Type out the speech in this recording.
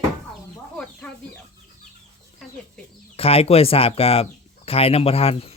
โคตรข้าวเดียว คันเฮ็ดเป็น ขายกล้วยสาบกับขายนำบ่ทัน